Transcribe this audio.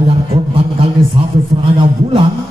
Layar kontan kali ini satu serangannya Wulan.